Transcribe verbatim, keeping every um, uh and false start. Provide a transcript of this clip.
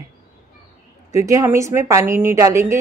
क्योंकि हम इसमें पानी नहीं डालेंगे।